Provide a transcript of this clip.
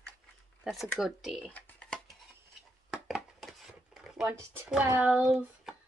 That's a good day. 1 to 12.